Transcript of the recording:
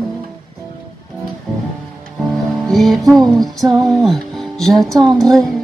Et pourtant, j'attendrai.